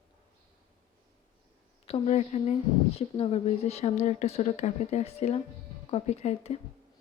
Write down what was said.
তোমরা এখানে শিবনগর ব্রিজের সামনের একটা ছোট ক্যাফেতে আসছিলাম কফি খাইতে।